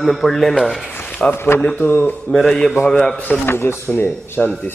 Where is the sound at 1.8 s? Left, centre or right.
Left.